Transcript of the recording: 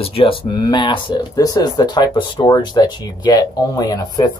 Is just massive. This is the type of storage that you get only in a fifth